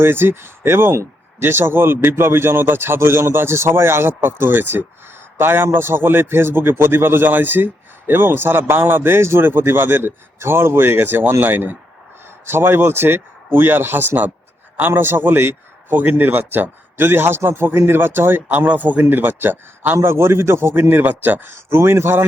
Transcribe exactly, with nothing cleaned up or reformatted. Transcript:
হয়েছি এবং যে সকল বিপ্লবী জনতা, ছাত্র জনতা আছে, সবাই আঘাতপ্রাপ্ত হয়েছে। তাই আমরা সকলে ফেসবুকে প্রতিবাদও জানাইছি এবং সারা বাংলাদেশ জুড়ে প্রতিবাদের ঝড় বয়ে গেছে অনলাইনে। সবাই বলছে we are Hasnat, আমরা সকলেই ফকিন্নির বাচ্চা। যদি হাসনাত ফকিন্নির বাচ্চা হয়, আমরা ফকিন্নির বাচ্চা, আমরা গর্বিত ফকিন্নির বাচ্চা। রুমিন ফারহানা।